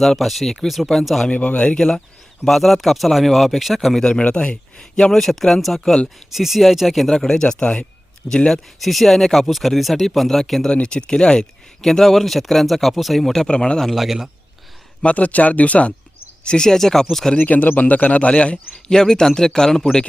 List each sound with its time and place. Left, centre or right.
0.0 s speech: centre
1.3 s speech: left; by 4.0 s centre
4.2 s speech: left
5.1 s a man's voice: centre
8.8 s speech: centre
10.8 s speech: centre
13.5 s a man's voice: centre
13.8 s speech: centre
15.0 s a man's voice: left; by 17.3 s centre
17.3 s a man's voice: left